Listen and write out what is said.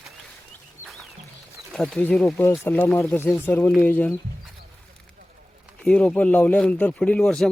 खात्रीची रोपं, सल्ला मार्गदर्शन, सर्व नियोजन. ही रोपं लावल्यानंतर पुढील वर्षा.